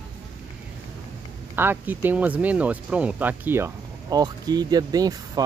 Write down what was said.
Aqui tem umas menores. Pronto, aqui ó, Orquídea Denfal.